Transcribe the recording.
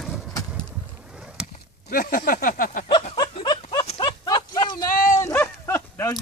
Fuck you, man! That was